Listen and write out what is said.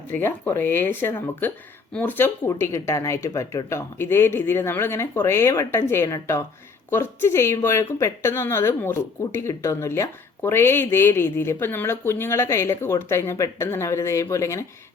കത്രിക കുറേശ്ശെ നമുക്ക് മൂർച്ച കൂട്ടി കിട്ടാനായിട്ട് പറ്റും കേട്ടോ. ഇതേ രീതിയിൽ നമ്മളിങ്ങനെ കുറേ വട്ടം ചെയ്യണം കേട്ടോ. കുറച്ച് ചെയ്യുമ്പോഴേക്കും പെട്ടെന്നൊന്നും അത് കൂട്ടി കിട്ടുമൊന്നുമില്ല. കുറേ ഇതേ രീതിയിൽ ഇപ്പം നമ്മൾ കുഞ്ഞുങ്ങളെ കയ്യിലൊക്കെ കൊടുത്തു കഴിഞ്ഞാൽ പെട്ടെന്ന് തന്നെ അവർ ഇതേപോലെ ഇങ്ങനെ